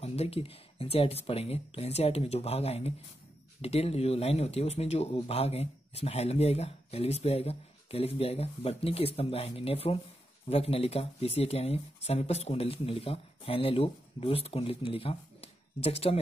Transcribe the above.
अंदर की NCERT पढ़ेंगे तो NCERT में जो भाग आएंगे, डिटेल जो लाइन होती है उसमें जो भाग है, इसमें हाइलम भी आएगा, पेल्विस भी आएगा, कैलिक्स भी आएगा, बर्तनी के स्तंभ आएंगे, नेफ्रॉन, वृक्क नलिका, PCT यानी समीपस्थ कुंडलित नलिका, हेनले लूप, दूरस्थ कुंडलित नलिका, जक्स्टा।